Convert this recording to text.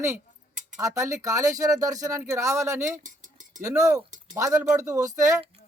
ఆ తల్లి కాళేశ్వర దర్శనానికి రావాలని ఎన్నో బాధలు పడుతూ వస్తే.